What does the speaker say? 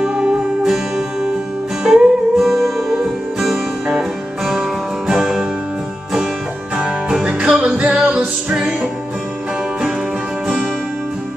They're coming down the street.